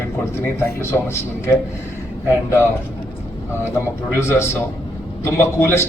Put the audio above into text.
ಕೊಡ್ತೀನಿ. Thank you so much ನಿಮಗೆ. And ನಮ್ಮ ಪ್ರೊಡ್ಯೂಸರ್ಸು ತುಂಬ ಕೂಲೆಸ್ಟ್.